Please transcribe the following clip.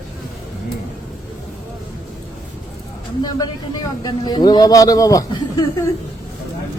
আপনি আবার এখানে অজ্ঞান হয়ে ওরে বাবা, আরে বাবা।